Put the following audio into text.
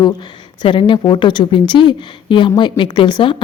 Saranya photo చూపించి, ఈ అమ్మాయి మీకు తెలుసా?